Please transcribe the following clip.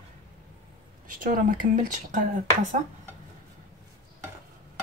شفتوا راه ما كملتش الطاسه.